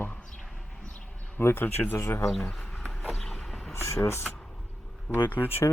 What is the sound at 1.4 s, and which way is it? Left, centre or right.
Speech, left.